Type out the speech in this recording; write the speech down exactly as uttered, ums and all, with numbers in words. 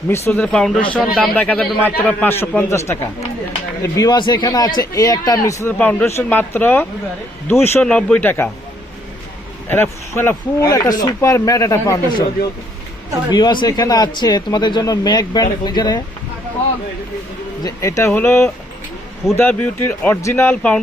মিসরোজের foundation দাম রাখা যাবে মাত্র পাঁচশো পঞ্চাশ টাকা। ভিউয়ার্স, এখানে আছে এই একটা মিসরোজের ফাউন্ডেশন, মাত্র দুইশো নব্বই টাকা। এটা ফুল একটা সুপার ম্যাট একটা ফাউন্ডেশন। ভিউয়ার্স, এখানে আছে তোমাদের জন্য ম্যাক ব্র্যান্ড, এখানে যে এটা হলো হুদা বিউটির অরিজিনাল।